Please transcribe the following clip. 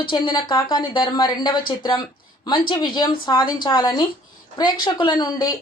చెందిన కాకాని ధర్మ రెండవ చిత్రం మంచి విజయం సాధించాలని ప్రేక్షకుల నుండి